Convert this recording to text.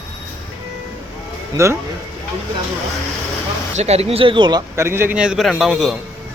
എന്താണ്? പക്ഷേ കരിക്കിൻ ഷേക്ക് കൊള്ളാം. കരിക്കിൻ ഷേക്ക് ഞാൻ ഇതിപ്പോൾ രണ്ടാമത്തതാണ്.